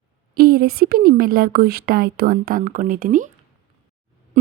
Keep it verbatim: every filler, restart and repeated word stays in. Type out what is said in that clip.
ಈ ರೆಸಿಪಿ ನಿಮ್ಮೆಲ್ಲರಿಗೂ ಇಷ್ಟ ಆಯಿತು ಅಂತ ಅಂದ್ಕೊಂಡಿದ್ದೀನಿ.